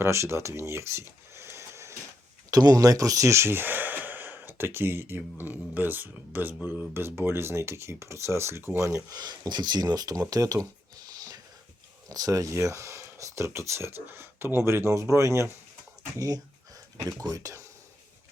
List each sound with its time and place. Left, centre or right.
0.0 s speech: right
2.5 s speech: right
10.2 s speech: right
12.0 s speech: right
16.1 s speech: right
17.0 s speech: right